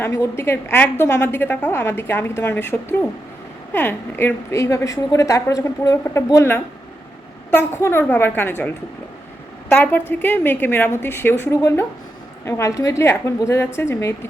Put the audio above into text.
আমি ওর দিকে একদম আমার দিকে তাকাও, আমার দিকে, আমি কি তোমার মেয়ের শত্রু? হ্যাঁ, এইভাবে শুরু করে তারপরে যখন পুরো ব্যাপারটা বললাম, তখন ওর বাবার কানে জল ঢুকলো। তারপর থেকে মেয়েকে মেরামতি সেও শুরু করলো এবং আলটিমেটলি এখন বোঝা যাচ্ছে যে মেয়ের কিছু।